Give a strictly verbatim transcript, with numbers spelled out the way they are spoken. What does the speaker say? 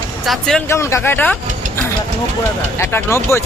চাচ্ছিলেন কেমন কাকা এটা? নব্বই হাজার। এক লাখ নব্বই।